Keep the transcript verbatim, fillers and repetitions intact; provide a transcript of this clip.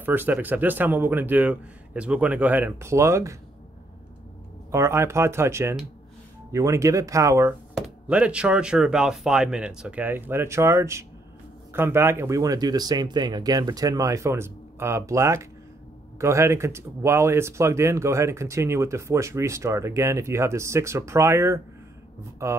First step, except this time what we're gonna do is we're gonna go ahead and plug our iPod Touch in. You wanna give it power. Let it charge for about five minutes, okay? Let it charge, come back, and we wanna do the same thing. Again, pretend my phone is uh, black. Go ahead and, while it's plugged in, go ahead and continue with the forced restart. Again, if you have the six or prior, uh,